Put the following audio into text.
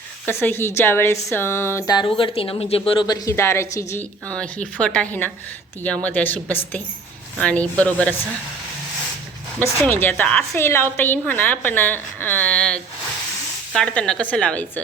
कसं ही ज्यावेळेस दार उघडते ना, म्हणजे बरोबर ही दाराची जी ही फट आहे ना, ती यामध्ये अशी बसते आणि बरोबर असं बसते. म्हणजे आता असंही लावता येईल म्हणा, पण काढताना कसं लावायचं.